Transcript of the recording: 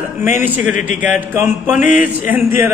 Many security guard companies and there